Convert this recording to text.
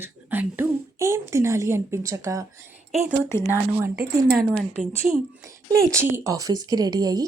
అంటూ ఏం తినాలి అనిపించక ఏదో తిన్నాను అంటే తిన్నాను అనిపించి లేచి ఆఫీస్కి రెడీ అయ్యి.